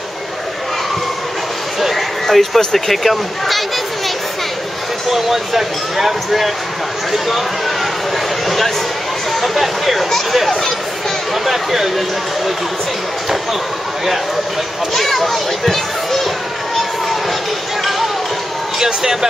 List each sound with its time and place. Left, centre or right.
1.8 s a sound: centre
2.2 s speech: centre
5.1 s speech: centre
7.1 s a sound: centre
8.5 s speech: centre
15.0 s speech: centre
18.8 s speech: centre